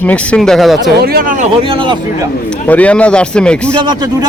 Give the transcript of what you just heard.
Mixing দেখা যাচ্ছে। হরিয়ানা না, হরিয়ানা জার্সিটা। Haryana jersey mix. দুটা যাচ্ছে, দুটা।